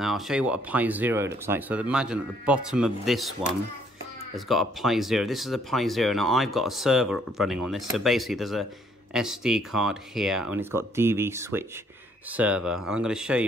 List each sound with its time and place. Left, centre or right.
0.0 s speech: centre
4.5 s speech: centre